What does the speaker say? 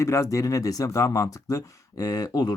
Biraz derine desem daha mantıklı olur.